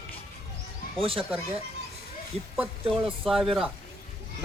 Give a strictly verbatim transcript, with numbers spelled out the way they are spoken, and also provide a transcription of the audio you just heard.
ಪೋಷಕರಿಗೆ ಇಪ್ಪತ್ತೇಳು ಸಾವಿರ.